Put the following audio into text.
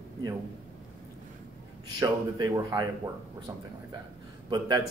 show that they were high at work or something like that. But that's